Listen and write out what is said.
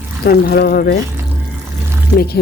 তো আমি ভালোভাবে মেখে।